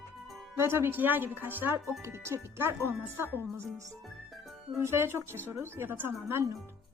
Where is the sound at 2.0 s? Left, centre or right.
Right.